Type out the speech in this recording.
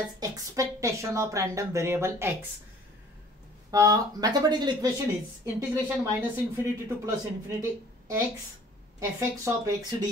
Expectation of random variable x. Mathematical equation is integration minus infinity to plus infinity x fx of x.